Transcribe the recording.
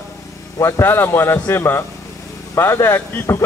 Wataalamu wanasema baada ya kitu.